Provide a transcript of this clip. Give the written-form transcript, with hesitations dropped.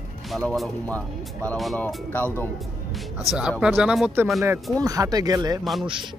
ভালো ভালো হুমা, ভালো ভালো কালদম। আচ্ছা, আপনার জানা মতে মানে কোন হাটে গেলে মানুষ